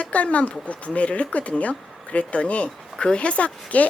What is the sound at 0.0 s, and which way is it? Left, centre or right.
A woman's voice, left.